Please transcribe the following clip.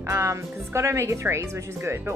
Because it's got omega-3s, which is good, but